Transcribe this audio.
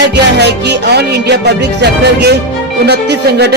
गया है कि all India public sector के 29 संगठन।